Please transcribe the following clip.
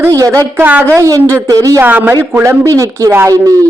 எதற்காக என்று தெரியாமல் குழம்பி நிற்கிறாய் நீ.